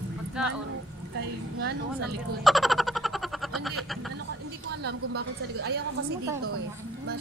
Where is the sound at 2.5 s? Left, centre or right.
Centre.